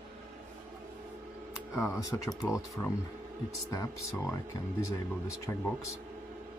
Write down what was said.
Such a plot from each step, so I can disable this checkbox.